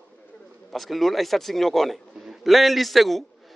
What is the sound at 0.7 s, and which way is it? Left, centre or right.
A man's voice, centre.